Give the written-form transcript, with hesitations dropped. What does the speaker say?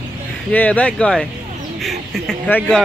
Yeah, that guy. That guy.